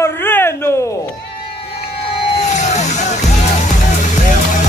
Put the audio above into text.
Moreno.